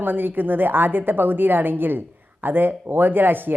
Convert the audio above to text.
വന്നിരിക്കുന്നത് ആദ്യത്തെ പകുതിയിലാണെങ്കിൽ അത് ഓജരാശിയാണ്.